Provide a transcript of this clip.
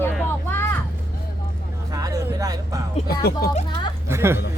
อย่าบอกว่า ขาเดินไม่ได้หรือเปล่า อย่าบอกนะ